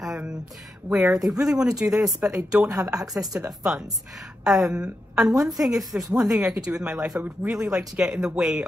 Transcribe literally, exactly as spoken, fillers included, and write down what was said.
Um, where they really want to do this, but they don't have access to the funds. Um, and one thing, if there's one thing I could do with my life, I would really like to get in the way.